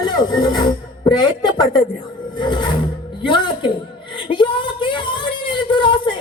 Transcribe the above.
ಪ್ರಯತ್ನ ಪಡ್ತಾ ಇದ್ರ. ಯಾಕೆ ಯಾಕೆ ಆಡಿನಲ್ಲಿ ದುರಾಸೆ?